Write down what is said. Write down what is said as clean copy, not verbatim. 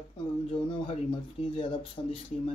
जो ना हरी मिर्च नहीं ज़्यादा पसंद, इसलिए मैं।